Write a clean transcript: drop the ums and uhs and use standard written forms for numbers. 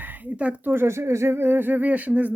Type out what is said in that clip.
І так теж живеш, не знаю.